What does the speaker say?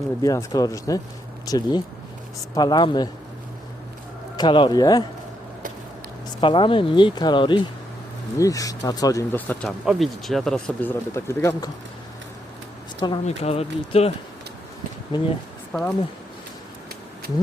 Bilans kaloryczny, czyli spalamy kalorie, spalamy mniej kalorii niż na co dzień dostarczamy. O, widzicie, ja teraz sobie zrobię takie bieganko. Spalamy kalorii tyle, mniej spalamy.